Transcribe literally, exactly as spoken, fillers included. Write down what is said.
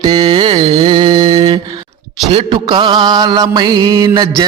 చేటుకాలమైన.